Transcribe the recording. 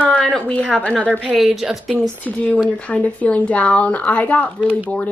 On, we have another page of things to do when you're kind of feeling down. I got really bored.